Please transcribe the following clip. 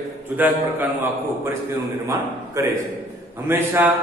જુદા જ પ્રકારનું આખું પરિસ્થિતિનું નિર્માણ કરે છે. હંમેશા.